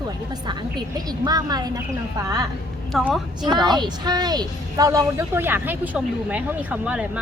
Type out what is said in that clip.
วยในภาษาอังกฤษได้อีกมากมายเลยนะคุณนางฟ้า เนาะจริงเหรอ ใช่ใช่ เราลองยกตัวอย่างให้ผู้ชมดูไหมว่ามีคำว่าอะไรบ้าง